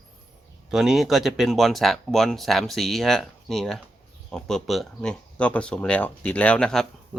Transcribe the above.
ตัวนี้ก็จะเป็นบอลสามสีฮะนี่นะออกเปิดนี่ก็ผสมแล้วติดแล้วนะครับ